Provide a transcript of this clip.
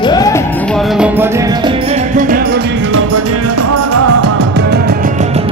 લપજે લેખ મેલડી લપજે તારા.